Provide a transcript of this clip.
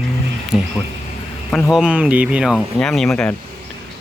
นี่พุ้น มันฮ่มดีพี่น้อง ยามนี้มันก็